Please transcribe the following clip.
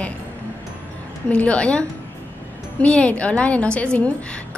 Mình lựa nhá. Mi này ở line này nó sẽ dính.